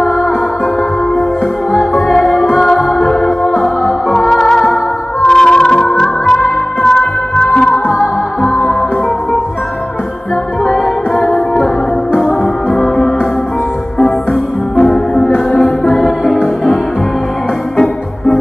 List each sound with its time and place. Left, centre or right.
2.0 s music: centre
10.6 s music: centre
14.8 s music: left
15.9 s music: centre
17.7 s organ: centre